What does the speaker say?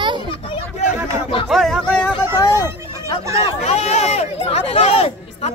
Oy, ako tayo. Atlas! Atlas!